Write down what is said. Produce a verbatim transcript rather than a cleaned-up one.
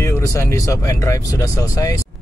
Urusan di Shop and Drive sudah selesai.